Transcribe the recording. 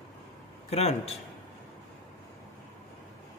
Current.